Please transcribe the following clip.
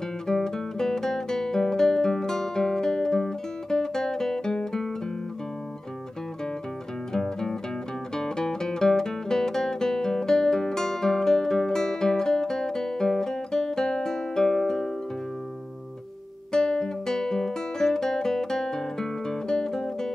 (no speech)